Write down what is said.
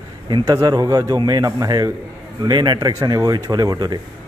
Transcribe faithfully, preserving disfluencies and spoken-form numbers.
इंतज़ार होगा जो मेन अपना है, मेन अट्रैक्शन है, वो है छोले भटूरे।